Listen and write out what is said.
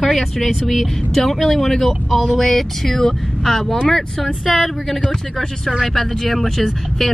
Car yesterday, so we don't really want to go all the way to Walmart. So instead, we're gonna go to the grocery store right by the gym, which is